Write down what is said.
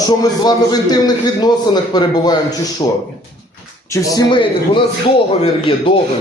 Що ми з вами в інтимних відносинах перебуваємо, чи що? Чи в сімейних? У нас договір є, договір.